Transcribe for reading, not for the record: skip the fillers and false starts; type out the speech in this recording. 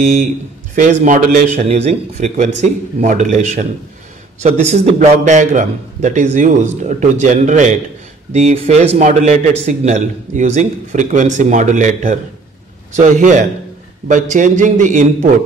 The phase modulation using frequency modulation. So this is the block diagram that is used to generate the phase modulated signal using frequency modulator. So here, by changing the input